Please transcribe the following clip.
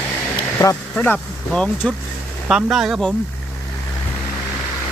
ปรับระดับของชุดปั๊มได้ครับผม